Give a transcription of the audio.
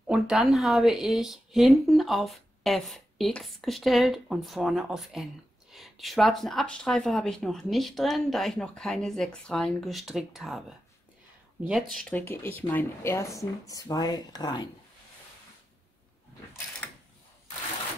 Und dann habe ich hinten auf FX gestellt und vorne auf N. Die schwarzen Abstreifer habe ich noch nicht drin, da ich noch keine 6 Reihen gestrickt habe. Und jetzt stricke ich meine ersten 2 Reihen.